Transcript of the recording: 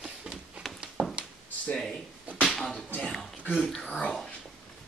Stay. Onto down. Good girl.